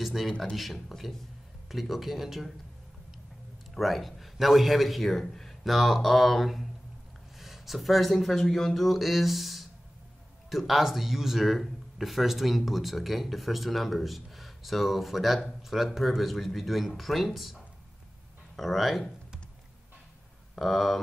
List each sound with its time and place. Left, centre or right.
0.0 s speech: centre
3.7 s speech: centre
18.6 s speech: centre
20.5 s speech: centre